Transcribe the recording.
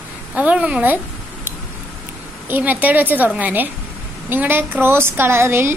അപ്പോൾ നമ്മൾ ഈ മെത്തേഡ് വെച്ച് തുടങ്ങാൻ നിങ്ങളുടെ ക്രോസ് കളറിൽ.